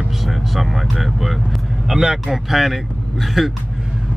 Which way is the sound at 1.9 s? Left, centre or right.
Centre.